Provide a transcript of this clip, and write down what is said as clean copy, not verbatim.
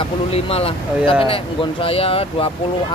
35 lah. Oh, iya. Tapi nek nggon saya 20.